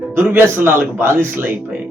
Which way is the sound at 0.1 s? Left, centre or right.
Right.